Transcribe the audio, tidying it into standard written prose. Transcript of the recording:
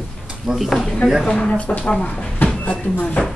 Déjale tomo una foto a tu mano.